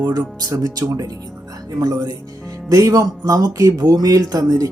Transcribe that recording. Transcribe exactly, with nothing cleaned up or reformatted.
ശ്രമിച്ചുകൊണ്ടിരിക്കുന്നത്. പ്രിയമുള്ളവരെ, ദൈവം നമുക്ക് ഈ ഭൂമിയിൽ തന്നിരിക്കുന്ന